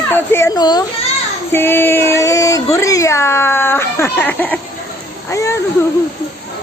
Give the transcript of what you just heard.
Ito si ano, si Gorilla. Ayan.